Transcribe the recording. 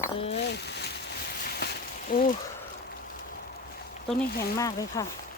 เลย โอ้ ตรงนี้แห้งมากเลยค่ะ